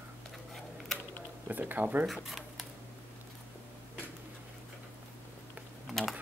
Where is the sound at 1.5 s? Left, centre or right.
Right.